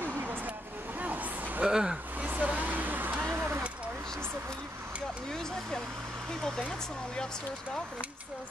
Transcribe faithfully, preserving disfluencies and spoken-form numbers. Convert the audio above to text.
He was having in the house. Uh. He said, I ain't, I ain't having no party. She said, well, you got music and people dancing on the upstairs balcony. He says,